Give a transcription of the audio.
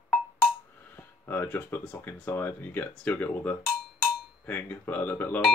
Just put the sock inside and you still get all the ping, but a little bit lower.